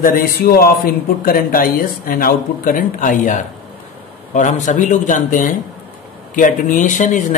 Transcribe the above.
The ratio of input current IS and output current IR। और हम सभी लोग जानते हैं कि attenuation is